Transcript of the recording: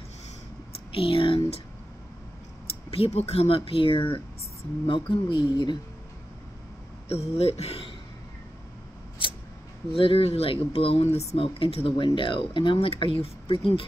And people come up here smoking weed, literally like blowing the smoke into the window. And I'm like, are you freaking